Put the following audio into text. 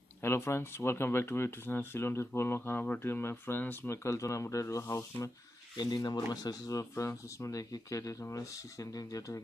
Hello friends, welcome back to my YouTube channel Shillong Polo Khanapara team में। Friends, मैं कल जो number house में एंडिंग number में सक्सेस हुआ। फ्रेंड्स, इसमें देखिए क्या डेट हमने 6 एंडिंग डेट है।